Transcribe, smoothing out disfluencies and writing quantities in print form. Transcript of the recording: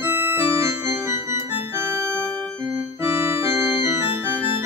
(no speech)